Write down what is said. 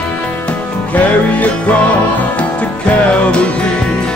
Carry your cross to Calvary.